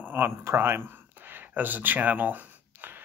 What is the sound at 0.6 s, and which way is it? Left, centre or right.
Speech, right.